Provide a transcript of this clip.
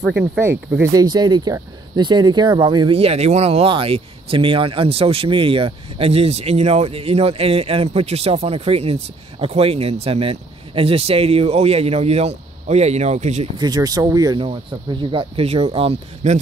Freaking fake, because they say they care. They say they care about me, but yeah, they want to lie to me on social media and just, and you know, and put yourself on acquaintance, I meant, and just say to you, oh yeah, you know, you don't, oh yeah, you know, because you're so weird and all that stuff, because you're mental.